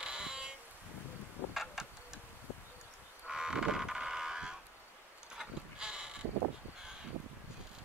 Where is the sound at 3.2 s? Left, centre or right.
Centre.